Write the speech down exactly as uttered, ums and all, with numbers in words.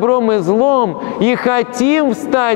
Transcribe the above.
Добром и злом и хотим встать.